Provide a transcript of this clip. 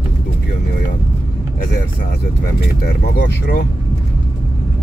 Tudtunk jönni olyan 1150 méter magasra.